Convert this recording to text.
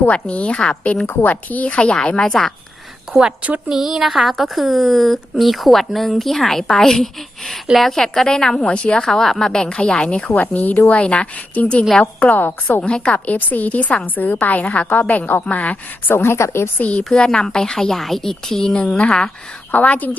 ขวดนี้ค่ะ เป็นขวดที่ขยายมาจาก ขวดชุดนี้นะคะ ก็คือมีขวดหนึ่งที่หายไป แล้วแคทก็ได้นำหัวเชื้อเขาอะมาแบ่งขยายในขวดนี้ด้วยนะ จริงๆแล้วกรอกส่งให้กับ FC ที่สั่งซื้อไปนะคะ ก็แบ่งออกมาส่งให้กับ FC เพื่อนำไปขยายอีกทีนึงนะคะ เพราะว่าจ